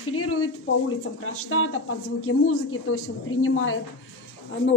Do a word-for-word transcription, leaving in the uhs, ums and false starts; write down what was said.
Дефилирует по улицам Кронштадта под звуки музыки, то есть он принимает.